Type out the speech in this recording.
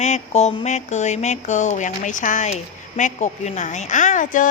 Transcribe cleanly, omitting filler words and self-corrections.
แม่กลม แม่เกย แม่เกิลยังไม่ใช่ แม่กกอยู่ไหนเจอ